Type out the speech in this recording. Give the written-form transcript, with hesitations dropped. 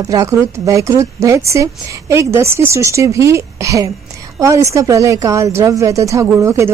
प्राकृत वैकृत भेद से एक 10वीं सृष्टि भी है और इसका प्रलय काल द्रव्य तथा गुणों के